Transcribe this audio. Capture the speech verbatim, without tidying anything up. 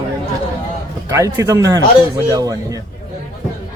કાલથી તમને હે ને ફૂલ મજા આવવાની છે.